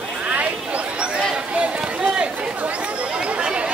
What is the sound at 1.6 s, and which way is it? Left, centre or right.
Chatter, right.